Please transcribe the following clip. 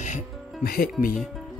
Mhĭ mi.